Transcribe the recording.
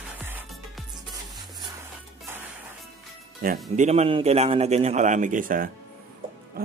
Yan. Hindi naman kailangan na ganyan karami guys ha.